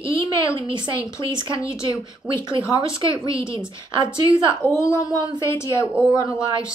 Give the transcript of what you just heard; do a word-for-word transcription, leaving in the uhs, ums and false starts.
Emailing me saying, please can you do weekly horoscope readings? I do that all on one video or on a live